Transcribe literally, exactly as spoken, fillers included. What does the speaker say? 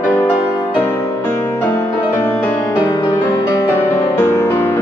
(no speech)